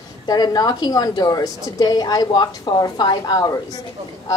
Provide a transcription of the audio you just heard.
That are knocking on doors. Today I walked for 5 hours.